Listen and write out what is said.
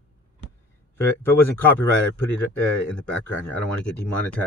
If it wasn't copyright, I'd put it in the background here. I don't want to get demonetized.